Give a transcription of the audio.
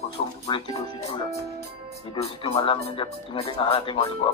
Kosong tu boleh tidur situ lah. Tidur situ malam ni dia tengah-tengah lah, tengok dia buat.